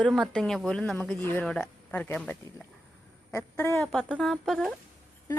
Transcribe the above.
ഒരു മത്തങ്ങ പോലും നമുക്ക് ജീവനോടെ പറിക്കാൻ പറ്റില്ല. എത്രയാ 10-40.